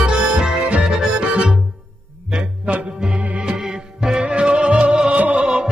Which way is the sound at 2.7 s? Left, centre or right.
Right.